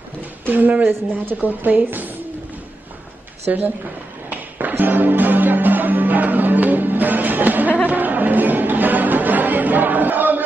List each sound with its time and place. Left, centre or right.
0.5 s speech: right
3.5 s a woman's voice: right
4.3 s music: right